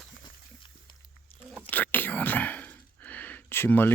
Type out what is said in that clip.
Такі вони. Чи малі.